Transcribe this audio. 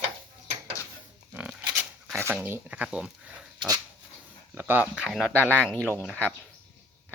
คลายฝั่งนี้นะครับผม แล้วก็คลายน็อตด้านล่างนี้ลงนะครับ